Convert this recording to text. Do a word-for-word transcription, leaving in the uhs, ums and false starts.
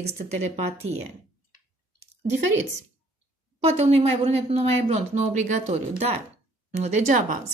Există telepatie. Diferiți. Poate unul e mai brunet, unul mai blond, nu obligatoriu, dar nu degeaba.